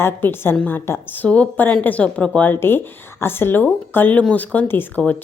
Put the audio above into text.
Black beads అనమాట. Super అంటే super quality, అసలు కళ్ళు మూసుకొని తీసుకోవచ్చు.